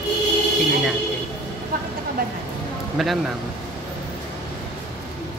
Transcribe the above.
Tingnan natin. Pakita pa ba natin? Malamang.